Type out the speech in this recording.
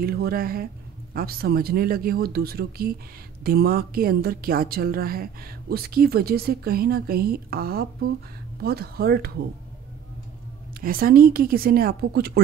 हो रहा है, आप समझने लगे हो दूसरों की दिमाग के अंदर क्या चल रहा है, उसकी वजह से कहीं ना कहीं आप बहुत हर्ट हो। ऐसा नहीं कि किसी ने आपको कुछ।